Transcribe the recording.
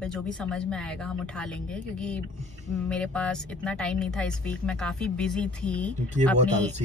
जो भी समझ में आएगा हम उठा लेंगे, क्योंकि मेरे पास इतना टाइम नहीं था इस वीक, मैं काफ़ी बिजी थी। क्योंकि ये बहुत अपनी।